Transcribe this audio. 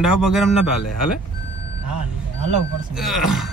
ઠંડા ગરમ ના હાલે હાલે. હા, હાલવું પડશે.